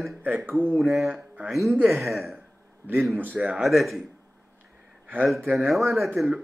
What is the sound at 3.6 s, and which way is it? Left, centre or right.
Speech, centre.